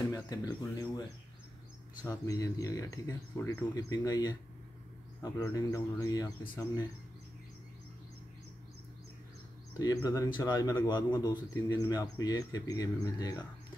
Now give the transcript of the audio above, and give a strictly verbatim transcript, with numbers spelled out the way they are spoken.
में आते हैं, बिल्कुल नहीं हुआ है, साथ में ये दिया गया, ठीक है। फोर्टी टू की पिंग आई है, अपलोडिंग डाउनलोडिंग ये आपके सामने। तो ये ब्रदर इंशाल्लाह आज मैं लगवा दूंगा, दो से तीन दिन में आपको ये के पी के में मिल जाएगा।